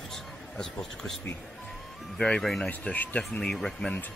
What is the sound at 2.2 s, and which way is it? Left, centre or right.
Speech, centre.